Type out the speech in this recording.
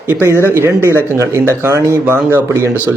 இப்போ இதில் இரண்டு இலக்கங்கள் இந்த காணி வாங்க அப்படி என்று சொல்லி.